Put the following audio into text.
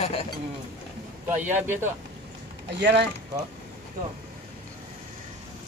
Tu aia abih tu. Aia lah. Ko? Tu.